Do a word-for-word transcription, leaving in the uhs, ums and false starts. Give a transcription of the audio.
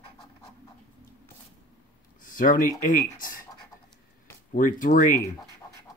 seventy-eight, forty-three.